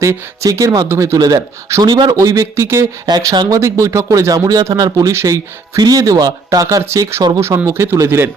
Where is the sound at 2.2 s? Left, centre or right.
Right.